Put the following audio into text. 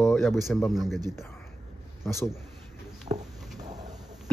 Ya bwesemba munyenge jita. Masomo.